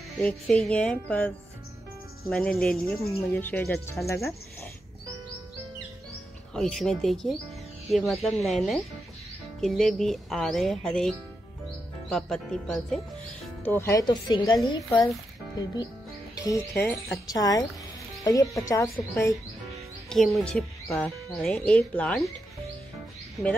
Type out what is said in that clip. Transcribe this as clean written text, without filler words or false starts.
एक से ही है पर मैंने ले लिए, मुझे शेड अच्छा लगा। और इसमें देखिए ये मतलब नए नए किले भी आ रहे हैं हर एक पत्ती पर से, तो है तो सिंगल ही पर फिर भी ठीक है, अच्छा है। और ये 50 रुपये के मुझे पड़े एक प्लांट। मेरा।